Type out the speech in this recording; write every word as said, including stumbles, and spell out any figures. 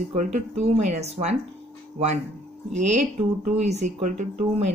Equal to two minus one, one. A two two is equal to two minus.